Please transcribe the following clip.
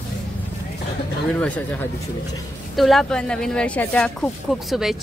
नवीन वर्षाच्या हार्दिक शुभेच्छा. तुला पण नवीन वर्षाच्या खूप खूप शुभेच्छा.